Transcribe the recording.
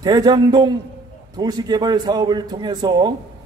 대장동 도시개발 사업을 통해서.